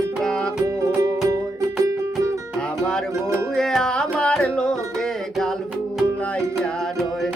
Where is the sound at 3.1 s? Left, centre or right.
Right.